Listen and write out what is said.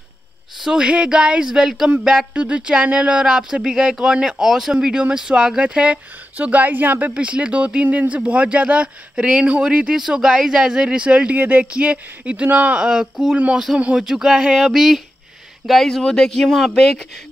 So hey guys, welcome back to the channel और आप सभी का एक और नए ऑसम वीडियो में स्वागत है। सो गाइस, यहाँ पे पिछले 2-3 दिन से बहुत ज़्यादा रेन हो रही थी। So guys, as a result ये देखिए इतना कूल मौसम हो चुका है अभी। गाइस वो देखिए वहाँ पे एक